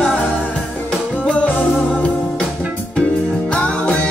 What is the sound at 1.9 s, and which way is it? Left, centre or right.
Music, left.